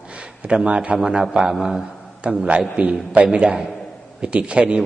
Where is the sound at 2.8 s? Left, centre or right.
Right.